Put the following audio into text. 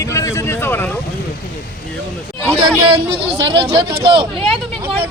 188 survey చేయించుకో. లేదు, మేము.